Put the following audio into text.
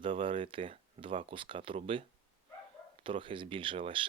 Доварити два куска труби. Трохи збільшилась.